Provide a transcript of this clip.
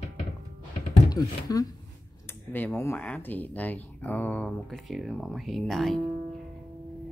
Về mẫu mã thì đây, một cái kiểu mẫu mã hiện đại.